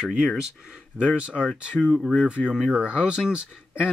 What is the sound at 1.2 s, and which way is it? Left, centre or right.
Speech, centre.